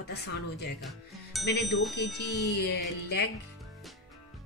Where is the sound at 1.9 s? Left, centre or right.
Left.